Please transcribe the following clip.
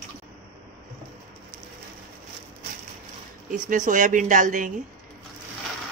इसमें सोयाबीन डाल देंगे।